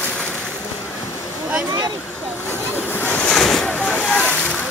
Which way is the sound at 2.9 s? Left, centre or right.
Left.